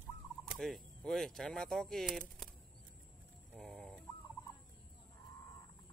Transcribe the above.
Hei, woi, jangan matokin. Oh.